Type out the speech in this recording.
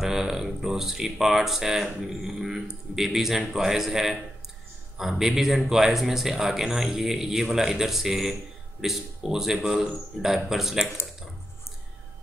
Grocery parts है, babies and toys है। हाँ, babies and toys में से आके ना ये वाला इधर से disposable diaper select करता हूँ।